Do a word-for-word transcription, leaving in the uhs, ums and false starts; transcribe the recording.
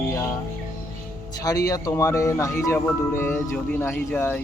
ছাড়িয়া তোমারে নাহি যাব দূরে, যদি নাহি যাই।